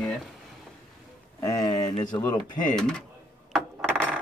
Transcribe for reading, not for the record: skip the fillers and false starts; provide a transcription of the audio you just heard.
Here, and there's a little pin.